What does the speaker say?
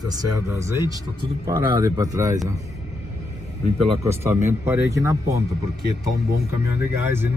Da Serra do Azeite, tá tudo parado aí pra trás, ó. Vim pelo acostamento, parei aqui na ponta, porque tá um bom caminhão de gás aí.